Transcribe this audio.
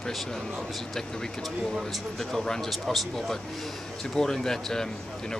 Pressure and obviously take the wickets for as little runs as possible. But it's important that